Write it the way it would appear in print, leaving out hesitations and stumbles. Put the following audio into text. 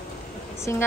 Singgah.